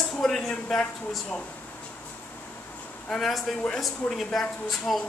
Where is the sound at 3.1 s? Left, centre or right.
Centre.